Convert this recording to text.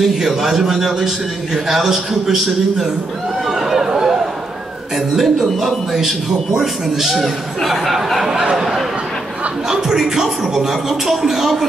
Here, Liza Minnelli sitting here, Alice Cooper sitting there, and Linda Lovelace and her boyfriend is sitting here. I'm pretty comfortable now. I'm talking to Albert.